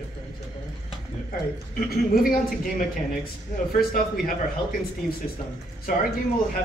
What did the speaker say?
All right, moving on to game mechanics. First off, we have our health and steam system. So our game will have